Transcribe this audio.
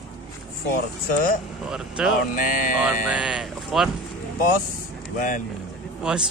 Force Force One. One Ford Post One. Pos.